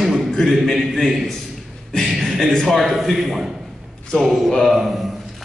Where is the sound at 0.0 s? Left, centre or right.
Centre.